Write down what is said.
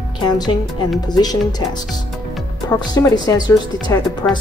counting, and positioning tasks. Proximity sensors detect the presence